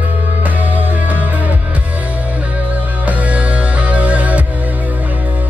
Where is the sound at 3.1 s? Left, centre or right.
Right.